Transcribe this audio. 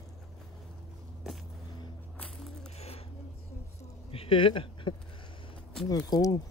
Yeah. Those are cool.